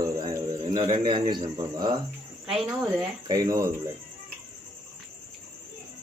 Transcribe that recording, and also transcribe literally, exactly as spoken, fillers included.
இன்னும் ரெண்டு அஞ்சு நிமிஷம் போடுங்க. கை நோவுது. கை நோவுது.